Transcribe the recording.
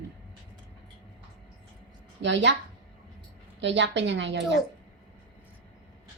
ยอยักษ์ ยอยักษ์เป็นยังไงยอยักษ์